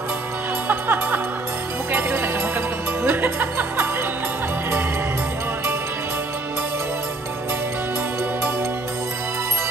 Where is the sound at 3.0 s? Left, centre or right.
Right.